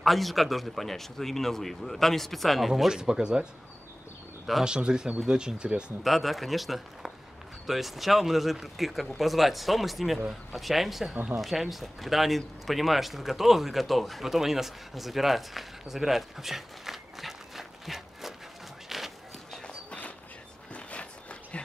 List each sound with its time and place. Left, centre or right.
0.0 s a man's voice: centre
2.9 s speech: centre
4.6 s speech: centre
6.0 s a man's voice: centre
18.9 s walk: centre
20.7 s a sound: left